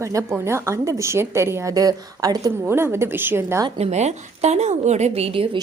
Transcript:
பண்ண போன அந்த விஷயம் தெரியாது. அடுத்து மூணாவது விஷயம்தான் நம்ம தனாவோட வீடியோ.